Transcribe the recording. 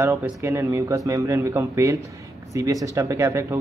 Of skin and mucous membrane become pale. CVS system पे क्या effect हो?